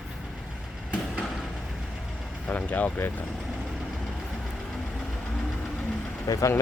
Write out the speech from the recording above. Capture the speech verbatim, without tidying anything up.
กำลังจะออกเลยครับ ไปฟัง